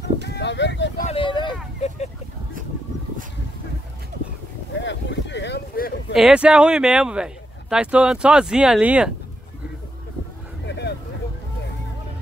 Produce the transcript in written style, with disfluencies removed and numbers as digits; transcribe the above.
Tá vendo o que eu falei, né? É ruim de relo mesmo, velho. Esse é ruim mesmo, velho. Tá estourando sozinho a linha. É louco, velho.